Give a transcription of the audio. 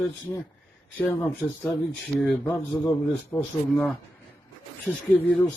Serdecznie. Chciałem Wam przedstawić bardzo dobry sposób na wszystkie wirusy.